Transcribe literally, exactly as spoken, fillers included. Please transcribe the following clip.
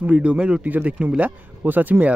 Video में जो teaser देखने को मिला वो सच में यार।